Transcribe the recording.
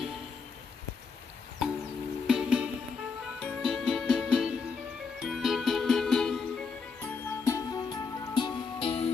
(no speech)